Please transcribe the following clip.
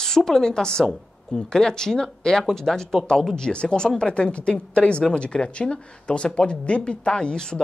Suplementação com creatina é a quantidade total do dia. Você consome um pré-treino que tem 3 gramas de creatina, então você pode debitar isso